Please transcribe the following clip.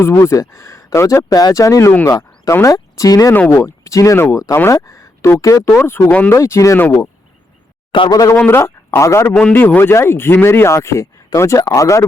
খুশবু সে। তারপর হচ্ছে প্যাচানি লুঙ্গা, তার মানে চিনে নেবো, চিনে নেবো, তার মানে তোকে তোর সুগন্ধই চিনে নেবো। তারপর দেখো বন্ধুরা, আগার বন্দি হয়ে যায় ঘিমেরি আঁখে, তার হচ্ছে আগার।